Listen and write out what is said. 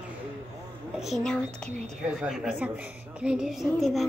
Okay, now what can I do by myself? Can I do something by